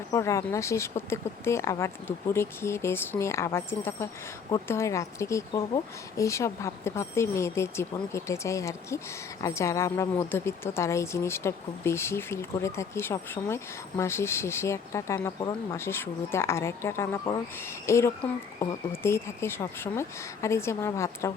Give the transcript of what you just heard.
তারপর রান্না শেষ করতে করতে আবার দুপুরে খেয়ে রেস্ট নিয়ে আবার চিন্তা করতে হয় রাত্রে কী করব। এইসব ভাবতে ভাবতেই মেয়েদের জীবন কেটে যায় আর কি। আর যারা আমরা মধ্যবিত্ত তারা এই জিনিসটা খুব বেশি ফিল করে থাকি সব সময়। মাসের শেষে একটা টানাপোড়েন, মাসের শুরুতে আর একটা টানাপোড়েন, এইরকম হতেই থাকে সব সময়। আর এই যে আমার ভাতটা।